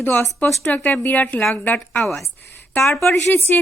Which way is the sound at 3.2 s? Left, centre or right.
Left.